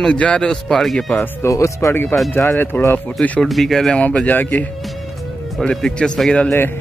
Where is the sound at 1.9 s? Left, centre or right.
Left.